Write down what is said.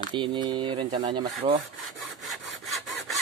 Nanti ini rencananya Mas Bro.